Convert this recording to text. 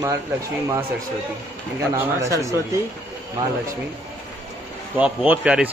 माँ लक्ष्मी, माँ सरस्वती, इनका नाम है सरस्वती, माँ लक्ष्मी। तो आप बहुत प्यारी।